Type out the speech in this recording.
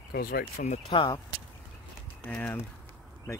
Goes right from the top and makes